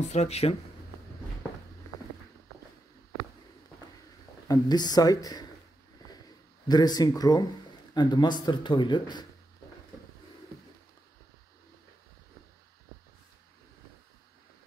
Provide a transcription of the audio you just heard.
Construction. And this side dressing room and master toilet.